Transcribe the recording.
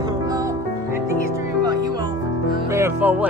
Oh, I think he's dreaming about you, Alfred. Man, for what?